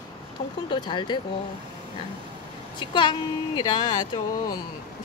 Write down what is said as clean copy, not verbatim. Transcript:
통풍도 잘 되고 그냥 직광이라 좀.